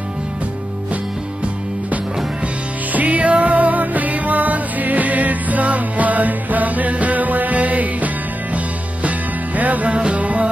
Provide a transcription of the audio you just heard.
She only wanted someone coming her way, never the one.